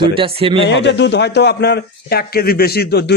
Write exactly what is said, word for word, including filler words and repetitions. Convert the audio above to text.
দুইটা সেমই হবে। এটা দুধ হয়তো আপনার এক কেজি বেশি, দুই।